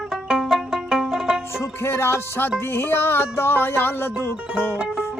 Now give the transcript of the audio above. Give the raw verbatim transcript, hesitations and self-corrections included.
সুখের আশা দিয়া দয়াল দুঃখ।